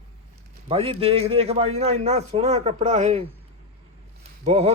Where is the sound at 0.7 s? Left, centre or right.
Centre.